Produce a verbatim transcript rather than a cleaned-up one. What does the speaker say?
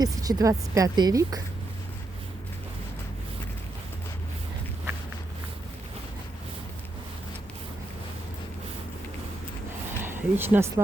дві тисячі двадцять п'ятий рік. Вічна слава.